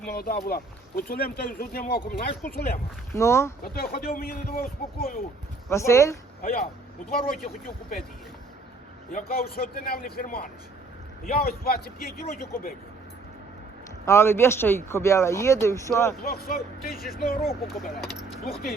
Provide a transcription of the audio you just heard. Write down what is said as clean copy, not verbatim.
Молода була. Куцулем той з одним оком, знаєш Куцулема? Ну, Та той ходив, мені не давав спокою. Василь? А я у 2 роки хотів купити її. Я кажу, що ти нам не фірманиш. Я ось 25 років купив. Але більше й кобила їде, і все. 200 тисячного року кобила. 2000.